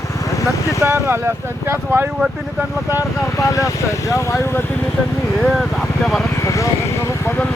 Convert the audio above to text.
नक्की तयार झाले असते आणि त्याच वायुगतीने त्यांना तयार करता आले असते, ज्या वायुगतीने त्यांनी हे हप्त्याभरात सगळं रंगरूप बदललं.